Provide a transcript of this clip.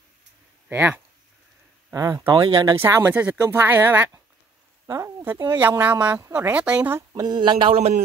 Rẻ không? Còn đằng sau mình sẽ xịt cơm phai hả các bạn. Đó, thì cái dòng nào mà nó rẻ tiền thôi. Mình lần đầu là mình.